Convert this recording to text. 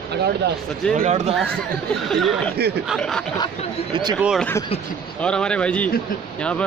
अगाड़ दास। सचिन अगाड़ दास। इचकोड़। और हमारे भाई जी यहाँ पर।